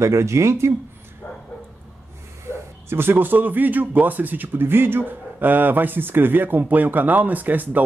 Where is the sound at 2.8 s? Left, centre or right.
Right.